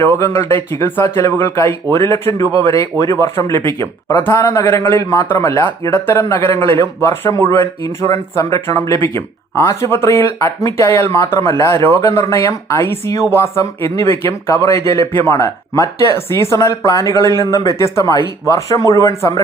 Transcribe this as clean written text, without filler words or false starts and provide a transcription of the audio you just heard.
രോഗങ്ങളുടെ ചികിത്സാ ചെലവുകൾക്കായി 1 ലക്ഷം രൂപ വരെ ഒരു വർഷം ലഭിക്കും. പ്രധാന നഗരങ്ങളിൽ മാത്രമല്ല, ഇടത്തരം നഗരങ്ങളിലും വർഷം മുഴുവൻ ഇൻഷുറൻസ് സംരക്ഷണം ലഭിക്കും. ആശുപത്രിയിൽ അഡ്മിറ്റായാൽ മാത്രമല്ല, രോഗനിർണയം, ICU വാസം എന്നിവയ്ക്കും കവറേജ് ലഭ്യമാണ്. മറ്റ് സീസണൽ പ്ലാനുകളിൽ നിന്നും വ്യത്യസ്തമായി വർഷം മുഴുവൻ.